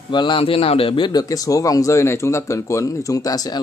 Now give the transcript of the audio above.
Và làm thế nào để biết được cái số vòng dây này chúng ta cần quấn thì chúng ta sẽ